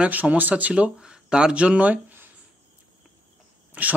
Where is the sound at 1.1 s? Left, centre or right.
Centre.